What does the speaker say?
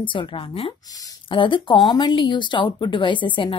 சொல்கிறாங்க. அதாவது commonly used output devices என்ன?